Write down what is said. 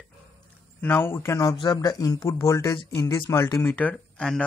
Now we can observe the input voltage in this multimeter and the